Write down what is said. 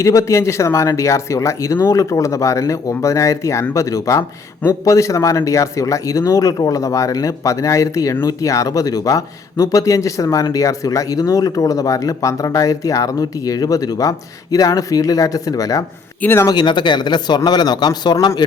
25% DRC ഉള്ള 200 litre കൊള്ളുന്ന ബാരലിന് 9,050 രൂപ. 30% DRC ഉള്ള 200 ലിറ്റർ കൊള്ളുന്ന ബാരലിന് 10,860 രൂപ. 35% DRC ഉള്ള 200 ലിറ്റർ കൊള്ളുന്ന ബാരലിന് 12,670 രൂപ. ഇതാണ് ഫീൽഡ് ലാറ്റക്സിന്റെ വില. ഇനി നമുക്ക് ഇന്നത്തെ കേരളത്തിലെ സ്വർണ്ണവില നോക്കാം. സ്വർണം.